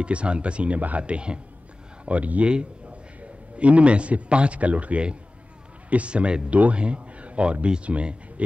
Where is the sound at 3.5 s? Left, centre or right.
Right.